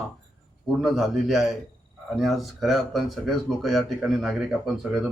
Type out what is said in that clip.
पूर्ण झालेली आहे आणि आज खऱ्या अर्थाने सगळेच लोक या ठिकाणी नागरिक आपण सगळेजण.